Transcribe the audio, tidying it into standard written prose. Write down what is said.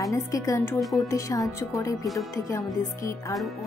ড্রাইনেসকে control করতে সাহায্য করে, ভেতর থেকে আমাদের স্কিন আরও।